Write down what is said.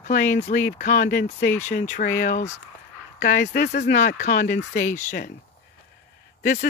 Planes leave condensation trails. Guys, this is not condensation. This